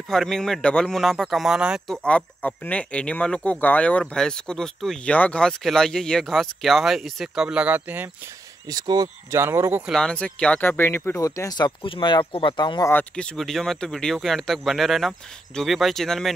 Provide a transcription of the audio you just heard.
Farming में double मुनाफा कमाना है तो आप अपने एनिमल को, गाय और भैंस को दोस्तों यह घास खिलाइए। यह घास क्या है, इसे कब लगाते हैं, इसको जानवरों को खिलाने से क्या क्या बेनिफिट होते हैं, सब कुछ मैं आपको बताऊंगा आज की इस वीडियो में। तो वीडियो के अंत तक बने रहना। जो भी भाई चैनल में